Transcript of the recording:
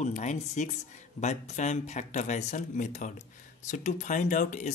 96 by prime factorization method. So to find out